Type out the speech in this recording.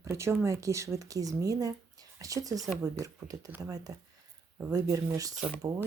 Причому якісь швидкі зміни. А що це за вибір будете? Давайте вибір між собою.